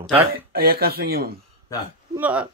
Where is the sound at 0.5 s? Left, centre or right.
Right.